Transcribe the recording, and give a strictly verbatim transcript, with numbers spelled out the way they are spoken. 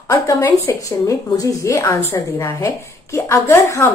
और comment section में मुझे ये आंसर देना है कि अगर हम।